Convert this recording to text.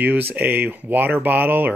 Use a water bottle or